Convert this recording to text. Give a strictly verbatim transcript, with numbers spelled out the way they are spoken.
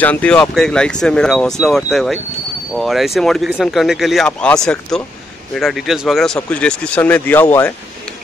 जानते हो आपका एक लाइक से मेरा हौसला बढ़ता है भाई। और ऐसे मॉडिफिकेशन करने के लिए आप आ सकते हो, मेरा डिटेल्स वगैरह सब कुछ डिस्क्रिप्शन में दिया हुआ है।